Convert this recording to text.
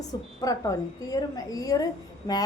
Super കേട്ടോ. എനിക്ക് ഈ ഒരു.